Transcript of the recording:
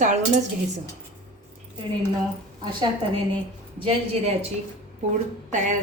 चाळूनच घ्यायचं. मैत्रिणींनो, अशा तऱ्हेने जलजिऱ्याची पूड तयार.